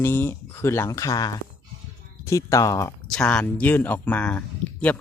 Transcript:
นี้คือหลังคา ที่ต่อชานยื่นออกมาเรียบ